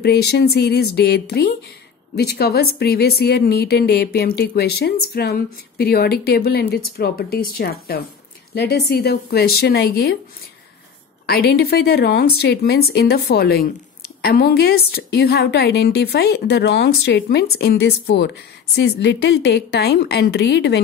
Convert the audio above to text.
Preparation series day 3, which covers previous year NEET and AIPMT questions from periodic table and its properties chapter. Let us see the question I gave. Identify the wrong statements in the following. Amongst, you have to identify the wrong statements in this four. See, little take time and read when